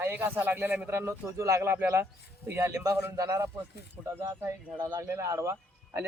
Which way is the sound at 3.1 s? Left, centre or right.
Right.